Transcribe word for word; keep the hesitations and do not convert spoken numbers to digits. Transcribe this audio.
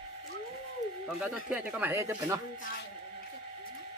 Còn cái tôi thiết cho các mày cho phải nó.